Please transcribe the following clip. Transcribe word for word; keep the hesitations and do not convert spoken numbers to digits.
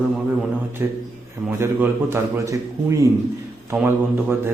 হবে মনে হচ্ছে, মজার গল্প। তারপর আছে কুইন, তমাল বন্দ্যোপাধ্যায়।